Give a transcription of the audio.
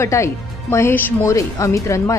कटाई, महेश मोरे, अमित रणमाळे.